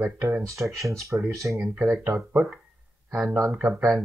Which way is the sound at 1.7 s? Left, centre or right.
Right.